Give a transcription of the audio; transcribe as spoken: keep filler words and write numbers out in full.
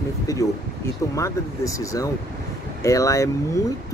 Interior e tomada de decisão, ela é muito